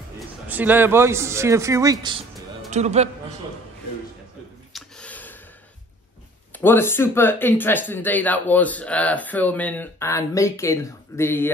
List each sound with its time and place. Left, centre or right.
0.5 s a man's voice: centre; by 3.1 s right
4.7 s a sound: centre
6.5 s speech: centre